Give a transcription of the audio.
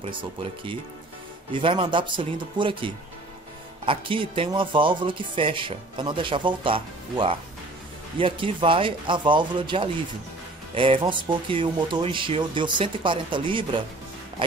Compressor por aqui e vai mandar para o cilindro por aqui. Aqui tem uma válvula que fecha, para não deixar voltar o ar. E aqui vai a válvula de alívio. Vamos supor que o motor encheu, deu 140 libras.